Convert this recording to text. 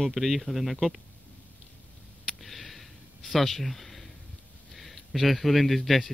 Приїхали на коп з Сашею. Вже хвилин десь 10.